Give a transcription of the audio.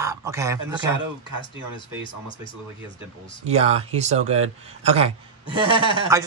Okay. And the shadow casting on his face almost makes it look like he has dimples. Yeah, he's so good. Okay. I